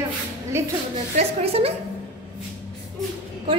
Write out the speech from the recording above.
Lift press কৰিছেনে?